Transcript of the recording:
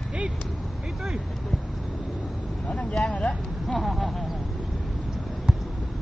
8-3. Ở Nam Giang rồi đó.